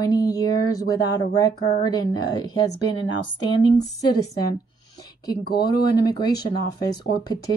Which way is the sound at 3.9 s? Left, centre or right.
Centre.